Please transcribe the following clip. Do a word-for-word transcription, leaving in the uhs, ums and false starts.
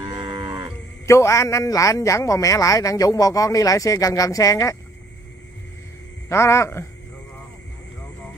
Chú anh anh lại anh dẫn bò mẹ lại, đặng dụ bò con đi lại xe gần gần sang á. Đó đó.